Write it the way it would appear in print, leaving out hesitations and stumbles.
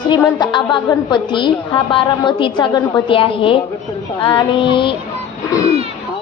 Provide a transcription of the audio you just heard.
श्रीमंत आबा गणपती हा बारामतीचा गणपती आहे आणि.